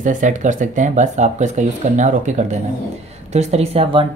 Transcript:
से सेट कर सकते हैं। बस आपको इसका यूज़ करना है और ओके कर देना है। तो इस तरीके से आप वन।